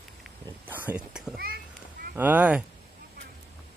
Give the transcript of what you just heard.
Ito. Ay.